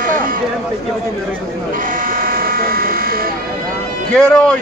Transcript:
Герой.